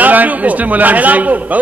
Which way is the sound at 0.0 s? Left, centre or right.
Right.